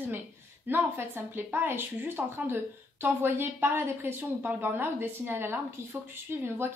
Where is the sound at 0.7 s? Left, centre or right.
Right.